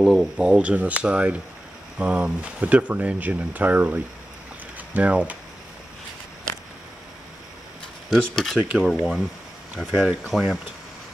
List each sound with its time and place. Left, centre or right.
0.0 s speech: centre
8.1 s speech: centre
8.5 s speech: centre
8.8 s speech: centre
9.8 s speech: centre